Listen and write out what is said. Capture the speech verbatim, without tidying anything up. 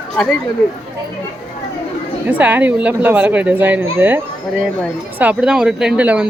அதே சொல்லு. சாரி உள்ள ஃபுல்லாக வரக்கூடிய டிசைன் இது. ஒரே மாதிரி. ஸோ அப்படி தான் ஒரு ட்ரெண்டில் வந்து.